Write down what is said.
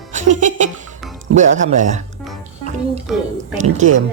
เบื่อแล้วทำอะไรอะ เล่นเกม เล่นเกม